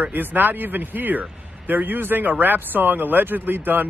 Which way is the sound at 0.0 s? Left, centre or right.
Right.